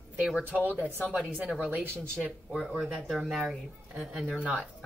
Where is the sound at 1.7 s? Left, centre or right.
Right.